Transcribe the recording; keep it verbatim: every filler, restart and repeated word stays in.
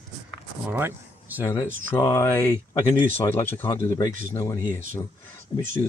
All right, so let's try, I can do side lights, I can't do the brakes, there's no one here. So let me just do